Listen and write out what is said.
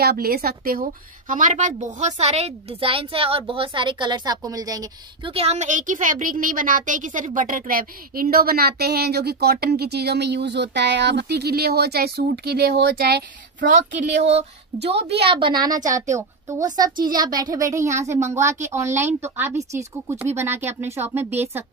आप ले सकते हो। हमारे पास बहुत सारे डिजाइन है और बहुत सारे कलर्स आपको मिल जाएंगे, क्योंकि हम एक ही फैब्रिक नहीं बनाते हैं कि सिर्फ बटर क्रैप इंडो बनाते हैं जो कि कॉटन की चीजों में यूज होता है। आप कुर्ती के लिए हो, चाहे सूट के लिए हो, चाहे फ्रॉक के लिए हो, जो भी आप बनाना चाहते हो तो वो सब चीजें आप बैठे बैठे यहाँ से मंगवा के ऑनलाइन तो आप इस चीज को कुछ भी बना के अपने शॉप में बेच सकते।